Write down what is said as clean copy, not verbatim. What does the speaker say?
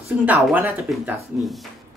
ซึ่งเดาว่าน่าจะเป็น Just Me.